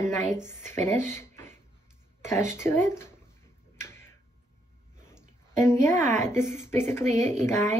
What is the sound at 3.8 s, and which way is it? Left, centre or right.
Tick-tock, centre.